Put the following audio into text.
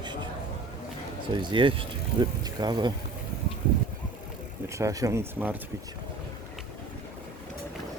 Coś zjeść, wypić kawę. Nie trzeba się o nic martwić.